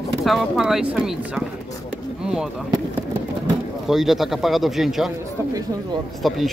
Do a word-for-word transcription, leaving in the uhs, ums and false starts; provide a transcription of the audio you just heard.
Cała para i samica. Młoda. To ile taka para do wzięcia? sto pięćdziesiąt złotych. sto pięćdziesiąt.